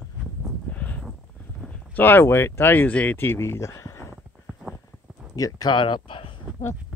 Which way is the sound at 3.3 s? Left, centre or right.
Left.